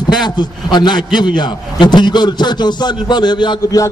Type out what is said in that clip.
Pastors are not giving y'all. Do you go to church on Sundays, brother? Y'all go